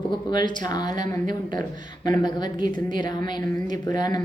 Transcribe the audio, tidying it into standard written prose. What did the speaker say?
గొప్ప వాళ్ళు చాలామంది ఉంటారు. మన భగవద్గీత ఉంది, రామాయణం ఉంది, పురాణం.